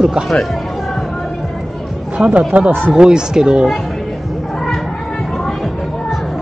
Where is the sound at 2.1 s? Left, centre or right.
Right.